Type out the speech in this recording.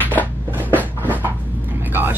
Oh my gosh.